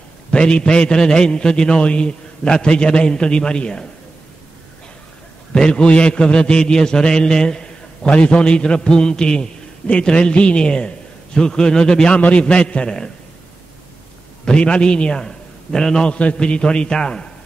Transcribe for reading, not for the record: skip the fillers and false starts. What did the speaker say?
per ripetere dentro di noi l'atteggiamento di Maria. Per cui ecco, fratelli e sorelle, quali sono i tre punti, le tre linee su cui noi dobbiamo riflettere. Prima linea della nostra spiritualità.